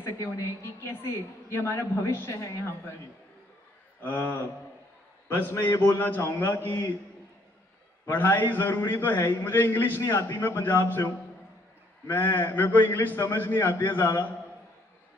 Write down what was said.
सके उन्हें कि कैसे ये हमारा भविष्य है यहाँ पर। बस मैं ये बोलना चाहूंगा कि पढ़ाई जरूरी तो है ही। मुझे इंग्लिश नहीं आती, मैं पंजाब से हूँ, मेरे को इंग्लिश समझ नहीं आती है ज्यादा।